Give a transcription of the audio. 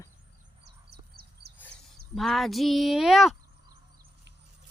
भाजी.